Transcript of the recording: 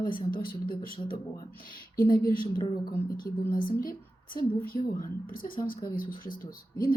На те, що люди прийшли до Бога. І найбільшим пророком, який був на землі, це був Йоанн. Про це сам сказав Ісус Христос. Він